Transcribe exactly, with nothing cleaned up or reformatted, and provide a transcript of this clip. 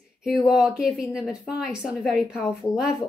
who are giving them advice on a very powerful level.